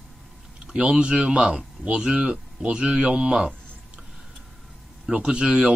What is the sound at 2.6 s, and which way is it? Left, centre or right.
Speech, right.